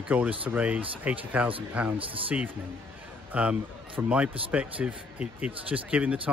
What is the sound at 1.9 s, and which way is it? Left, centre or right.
Speech, centre.